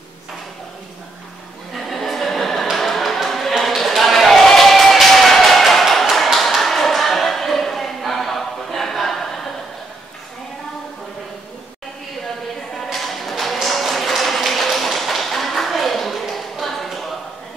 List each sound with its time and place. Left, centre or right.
1.8 s music: centre
3.3 s a sound: centre
12.8 s tap: centre